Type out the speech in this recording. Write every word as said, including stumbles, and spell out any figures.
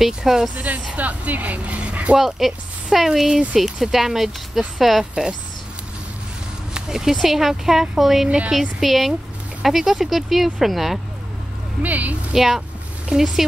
Because they don't start digging. Well, it's so easy to damage the surface. If you see how carefully Nikki's yeah. being. Have you got a good view from there? Me? Yeah. Can you see